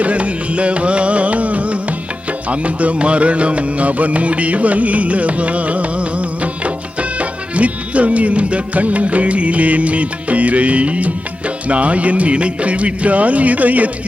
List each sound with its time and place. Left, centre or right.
0.0 s music: right